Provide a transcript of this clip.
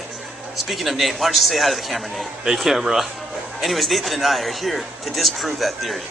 Speaking of Nate, why don't you say hi to the camera, Nate? Hey, camera. Anyways, Nathan and I are here to disprove that theory.